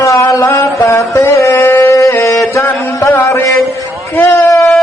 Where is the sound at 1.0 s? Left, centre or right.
Left.